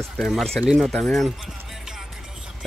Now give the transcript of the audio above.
Marcelino también.